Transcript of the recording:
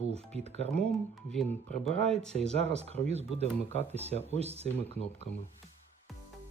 Був під кермом, він прибирається, і зараз круїз буде вмикатися ось цими кнопками.